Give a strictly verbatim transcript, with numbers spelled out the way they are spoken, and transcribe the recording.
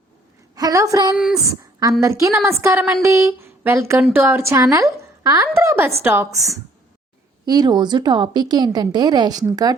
Hello friends, అందరికీ నమస్కారం అండి. Welcome to our channel Andhra Buzz Talks. ఈరోజు టాపిక్ ఏంటంటే రేషన్ కార్డ్.